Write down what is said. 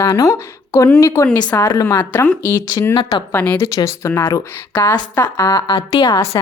కొన్ని కొన్నిసార్లు మాత్రం ఈ చిన్న తప్పు అనేది చేస్తున్నారు. కాస్త ఆ అతి ఆశ.